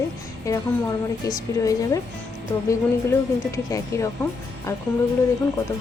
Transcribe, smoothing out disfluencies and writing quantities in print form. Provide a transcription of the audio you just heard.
এরকম মরমরে ক্রিস্পি রয়ে যাবে। তো বেগুনিগুলোও কিন্তু ঠিক একই রকম। আর কুমড়োগুলো দেখুন কত।